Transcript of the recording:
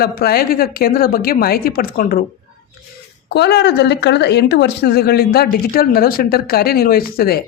ಪ್ರಾಯೋಗಿಕ ಕೇಂದ್ರದ ಬಗ್ಗೆ ಮಾಹಿತಿ ಪಡೆದುಕೊಂಡರು. ಕೋಲಾರದಲ್ಲಿ ಕಳೆದ 8 ವರ್ಷಗಳಿಂದ digital nerve centre ಕಾರ್ಯನಿರ್ವಹಿಸುತ್ತಿದೆ.